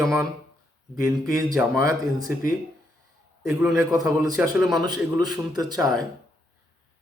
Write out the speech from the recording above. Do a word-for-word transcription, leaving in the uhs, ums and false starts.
BNP, Jamaat, NCP এগুলো নিয়ে কথা বলেছি। আসলে মানুষ এগুলো শুনতে চায়।